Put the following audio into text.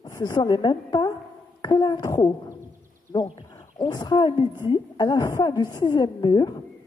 Ce sont les mêmes pas que l'intro. Donc, on sera à midi, à la fin du sixième mur.